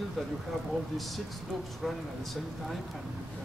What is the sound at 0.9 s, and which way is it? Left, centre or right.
Speech, centre.